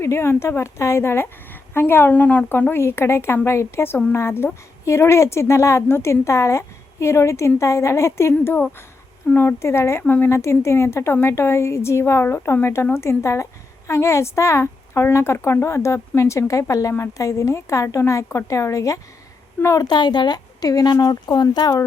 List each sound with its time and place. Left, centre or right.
0.0 s a woman's voice: left
19.9 s speech: left